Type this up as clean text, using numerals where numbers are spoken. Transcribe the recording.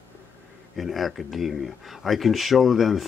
in academia. I can show them